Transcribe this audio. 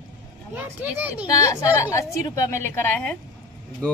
हम लोग ये इतना सारा 80 रुपया में लेकर आए हैं। दो।